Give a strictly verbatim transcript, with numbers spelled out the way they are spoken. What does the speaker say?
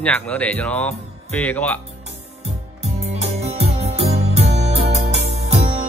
Nhạc nữa để cho nó phê các bác ạ.